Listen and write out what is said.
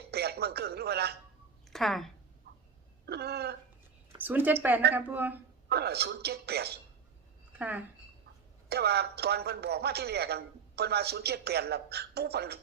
8เมืองเกิ่งอยู่พะนะ ค่ะ เออ 078นะคะปู่ เออ078 ค่ะ แต่ว่าตอนเพิ่นบอกมาที่แรกกันเพิ่นว่า078แล้วปู่เพิ่น